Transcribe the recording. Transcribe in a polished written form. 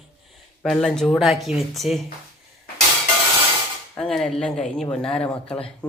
വെള്ളം ചൂടാക്കി വെച്ച് അങ്ങനെ എല്ലാം കഴിഞ്ഞ് പൊന്നാര മക്കളെ.